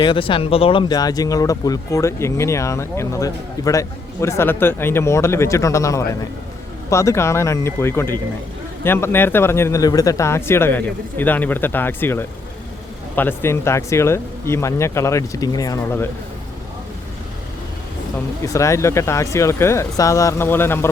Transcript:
ഏകദേശം 50ഓളം രാജ്യങ്ങളുടെ പുൽക്കൂട് എങ്ങനെയാണ് എന്നത് ഇവിടെ ഒരു സ്ഥലത്ത് അതിന്റെ മോഡൽ വെച്ചിട്ടുണ്ടെന്നാണ് പറയുന്നത്. അപ്പോൾ അത് കാണാനാണ് ഇനി പോയിക്കൊണ്ടിരിക്കുന്നത്. ഞാൻ നേരത്തെ പറഞ്ഞിരുന്നല്ലോ ഇവിടുത്തെ ടാക്സിയുടെ കാര്യം. ഇതാണ് ഇവിടുത്തെ ടാക്സികൾ. പലസ്തീൻ ടാക്സികൾ ഈ മഞ്ഞ കളർ അടിച്ചിട്ട് ഇങ്ങനെയാണുള്ളത്. അപ്പം ഇസ്രായേലിലൊക്കെ ടാക്സികൾക്ക് സാധാരണ പോലെ നമ്പർ